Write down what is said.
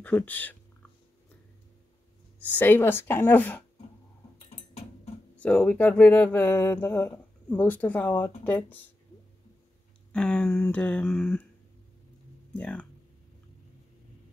Could save us, kind of. So we got rid of the most of our debts, and yeah.